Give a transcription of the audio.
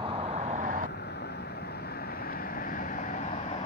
(no speech)